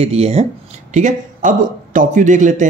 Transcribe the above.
दिए हैं, ठीक है। अब टॉप व्यू देख लेते हैं।